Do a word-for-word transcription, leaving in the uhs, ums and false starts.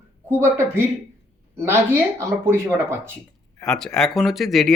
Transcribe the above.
খুব একটা ভিড় না গিয়ে আমরা পরিষেবাটা পাচ্ছি। আচ্ছা, এখন হচ্ছে জেডি।